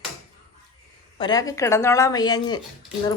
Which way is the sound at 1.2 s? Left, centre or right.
Centre.